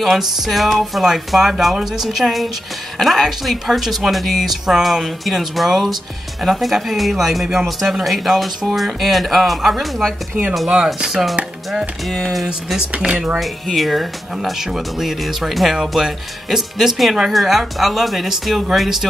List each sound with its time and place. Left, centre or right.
0.0 s speech: centre
13.0 s speech: centre
13.4 s speech: centre